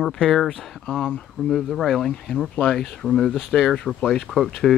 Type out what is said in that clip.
Repairs, remove the railing and replace, remove the stairs, replace, quote 2.